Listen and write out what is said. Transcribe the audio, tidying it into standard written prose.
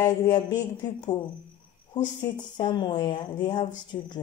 Like they are big people who sit somewhere, they have children.